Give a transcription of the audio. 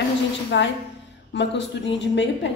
A gente vai uma costurinha de meio pé.